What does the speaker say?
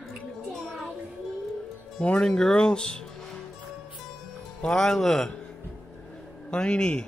Morning, girls. Lila. Lainey.